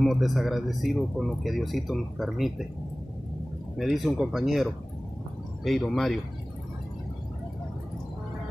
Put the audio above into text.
Desagradecidos con lo que Diosito nos permite. Me dice un compañero, hey, don Mario,